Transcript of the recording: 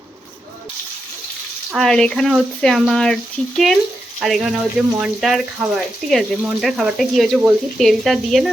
আর এখানে হচ্ছে আমার চিকেন, আর এখানে হচ্ছে মনটার খাবার, ঠিক আছে। মনটার খাবারটা কী হয়েছে বলছি, তেলটা দিয়ে না।